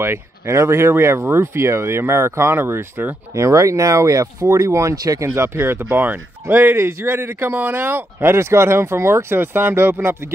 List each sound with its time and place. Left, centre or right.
0.0 s speech: right
2.6 s a man's voice: right
3.3 s speech: right
4.9 s speech: right
5.2 s a man's voice: right